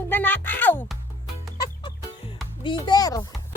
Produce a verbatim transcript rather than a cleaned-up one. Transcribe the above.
Nanakaw! Leader!